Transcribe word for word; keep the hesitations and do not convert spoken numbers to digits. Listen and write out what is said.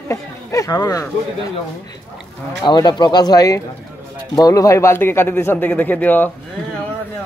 ଆଉ ଏଟା ପ୍ରକାଶ ଭାଇ, ବବଲୁ ଭାଇ ବାଲ ଟିକେ କାଟି ଦେଇଛନ୍, ଟିକେ ଦେଖେଇ ଦିଅ।